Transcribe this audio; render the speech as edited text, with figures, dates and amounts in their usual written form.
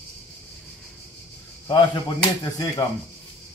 Zdaj še podnetje sekam.